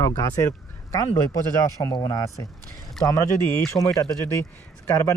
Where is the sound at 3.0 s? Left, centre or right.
Left.